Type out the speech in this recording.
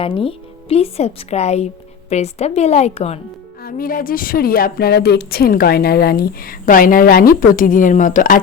Rani, please subscribe, press the bell icon. আমি রাজেশ্বরী, আপনারা দেখছেন গয়নার রানী। গয়নার রানী প্রতিদিনের মতো।